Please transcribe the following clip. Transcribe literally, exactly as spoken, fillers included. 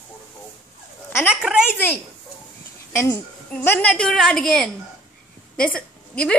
I'm not crazy. And but not do that again. This give me.